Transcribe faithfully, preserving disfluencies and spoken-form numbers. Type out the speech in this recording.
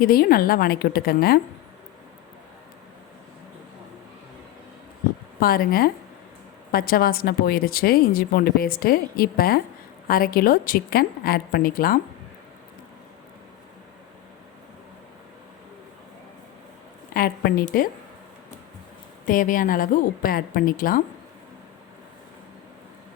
இதையும் நல்லா வணக்கி விட்டுக்கோங்க. பாருங்கள், பச்சை வாசனை போயிருச்சு இஞ்சி பூண்டு பேஸ்ட்டு. இப்போ அரை kilo chicken add பண்ணிக்கலாம். ஆட் பண்ணிவிட்டு தேவையான அளவு உப்பு ஆட் பண்ணிக்கலாம்.